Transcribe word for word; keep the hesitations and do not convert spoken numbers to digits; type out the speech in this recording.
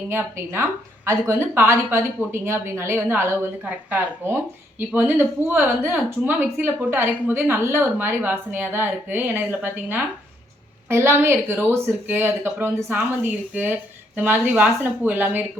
அப்படின்னா அதுக்கு வந்து பாதி பாதி போட்டிங்க அப்படின்னாலே வந்து அளவு வந்து கரெக்டாக இருக்கும். இப்போ வந்து இந்த பூவை வந்து நான் சும்மா மிக்சியில் போட்டு அரைக்கும் போதே நல்ல ஒரு மாதிரி வாசனையாக தான் இருக்குது. ஏன்னா இதில் பார்த்தீங்கன்னா எல்லாமே இருக்குது. ரோஸ் இருக்குது, அதுக்கப்புறம் வந்து சாமந்தி இருக்குது, இந்த மாதிரி வாசனை பூ எல்லாமே இருக்குது.